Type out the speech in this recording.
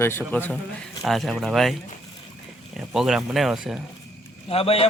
જોઈ શકો છો, આ છે આપણા ભાઈ, એ પ્રોગ્રામ બનાવ્યો છે. હા ભાઈ.